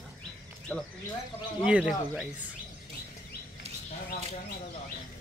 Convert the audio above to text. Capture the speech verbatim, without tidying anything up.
चलो ये देखो गाइस।